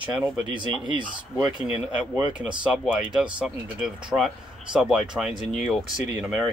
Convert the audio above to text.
Channel, but he's working at work in a subway. He does something to do with subway trains in New York City in America.